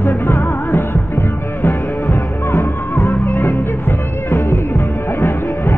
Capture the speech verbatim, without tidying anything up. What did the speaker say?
Se máš.